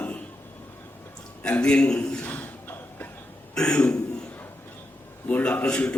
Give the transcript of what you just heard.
একদিন বললো আপনার সঙ্গে।